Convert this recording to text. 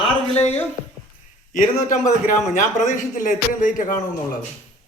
6 കിലോയും 250 gram. ഞാൻ പ്രതീക്ഷിച്ചില്ല ഇത്രയും വെയിറ്റ് കാണുമെന്നുള്ളത്.